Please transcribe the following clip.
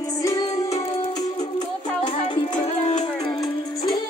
2,000 Korean.